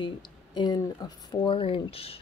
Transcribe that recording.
In a 4-inch.